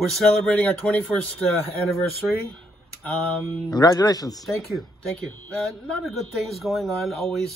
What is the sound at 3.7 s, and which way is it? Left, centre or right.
Speech, left.